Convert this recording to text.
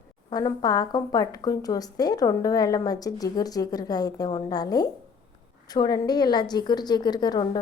మనం పాకం పట్టుకుని చూస్తే రెండు వేళ్ల మధ్య జిగురు జిగురుగా అయితే ఉండాలి. చూడండి, ఇలా జిగురు జిగురుగా రెండు.